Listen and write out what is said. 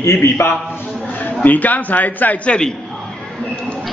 1比8。你刚才在这里。